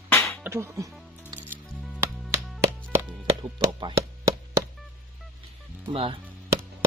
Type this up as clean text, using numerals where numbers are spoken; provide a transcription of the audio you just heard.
อะทุ นี่ก็ทุบต่อไป มา